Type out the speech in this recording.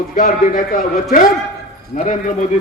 रोजगार देण्याचा वचन नरेंद्र मोदी.